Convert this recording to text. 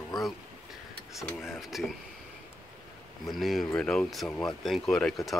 Rope, so I have to maneuver it out somewhat. Thank God I could